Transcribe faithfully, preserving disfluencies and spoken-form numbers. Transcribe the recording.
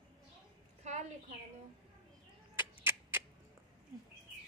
खा लो खाना लो।